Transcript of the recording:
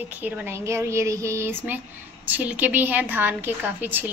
खीर बनाएंगे। और ये देखिए, ये इसमें छिलके भी हैं धान के, काफ़ी।